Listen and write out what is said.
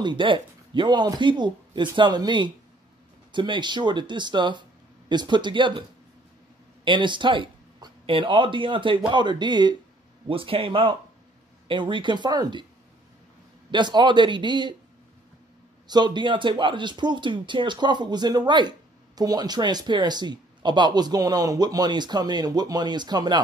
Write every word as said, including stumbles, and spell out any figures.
That, your own people is telling me to make sure that this stuff is put together and it's tight. And all Deontay Wilder did was came out and reconfirmed it. That's all that he did. So Deontay Wilder just proved to you Terence Crawford was in the right for wanting transparency about what's going on and what money is coming in and what money is coming out.